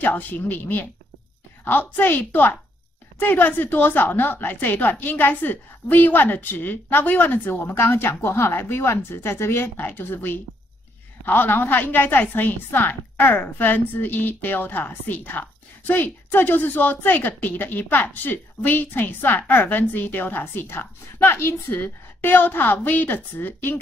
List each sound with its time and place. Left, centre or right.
0.0 s a woman's voice: left